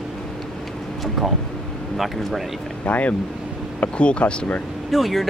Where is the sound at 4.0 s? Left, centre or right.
Left.